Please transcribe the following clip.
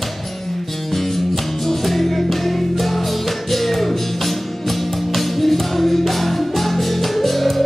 So baby, please don't refuse. You know you got nothing to lose.